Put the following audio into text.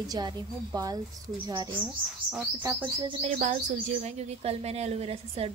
जा रही हूँ, बाल सुलझा रही हूँ और फटाफट से। वैसे मेरे बाल सुलझे हुए हैं क्योंकि कल मैंने एलोवेरा से सर।